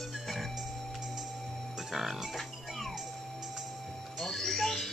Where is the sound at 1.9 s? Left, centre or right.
Centre.